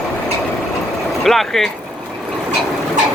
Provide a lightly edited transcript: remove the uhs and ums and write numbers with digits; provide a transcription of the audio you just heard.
Blachy.